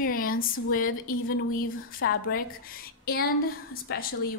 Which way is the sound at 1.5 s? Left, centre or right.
Left.